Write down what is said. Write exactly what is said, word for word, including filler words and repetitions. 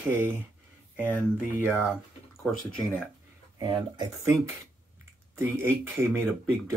K and the, uh, of course, the J net. And I think the eight K made a big difference.